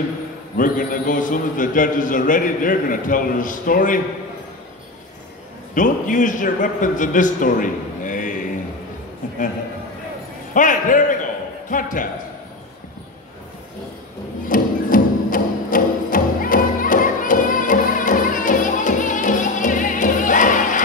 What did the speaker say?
We're going to go as soon as the judges are ready. They're going to tell their story. Don't use your weapons in this story. Hey. All right, here we go. Contest.